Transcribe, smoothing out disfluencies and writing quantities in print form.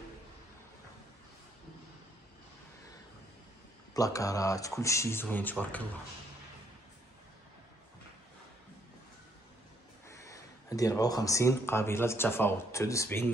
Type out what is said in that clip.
بلاكارات كلشي زوين تبارك الله. هادي 54 قابلة للتفاوض، 79.